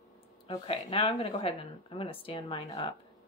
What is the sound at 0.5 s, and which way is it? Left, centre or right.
Speech, left.